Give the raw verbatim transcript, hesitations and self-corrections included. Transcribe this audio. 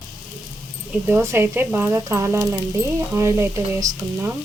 ఈ దోశ అయితే బాగా కాలాలండి. ఆయిల్ అయితే వేసుకుందాం.